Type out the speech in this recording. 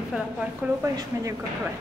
Fel a parkolóba, és megyünk a következő.